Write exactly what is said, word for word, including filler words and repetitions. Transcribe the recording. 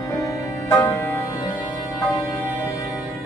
(no speech)